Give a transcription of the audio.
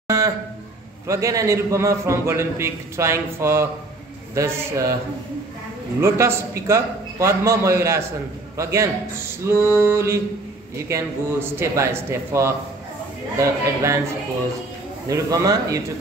Pragyan and Nirupama from Golden Peak trying for this lotus pickup, Padma Mayurasana. Pragyan, slowly you can go step by step for the advanced pose. Nirupama, you took.